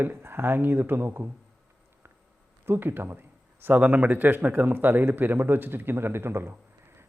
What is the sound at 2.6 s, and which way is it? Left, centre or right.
Speech, right.